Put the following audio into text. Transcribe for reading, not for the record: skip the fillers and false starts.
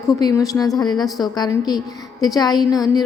खूप इमोशनल झालेला असतो, कारण की त्याच्या आईनं.